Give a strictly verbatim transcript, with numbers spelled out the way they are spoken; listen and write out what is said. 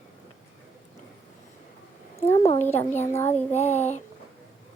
ငါမောင်လေးတော့ပြန်သွားပြီပဲ။